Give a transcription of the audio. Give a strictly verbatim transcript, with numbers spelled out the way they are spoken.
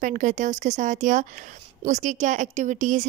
Spend करते हैं उसके साथ या उसकी क्या एक्टिविटीज़।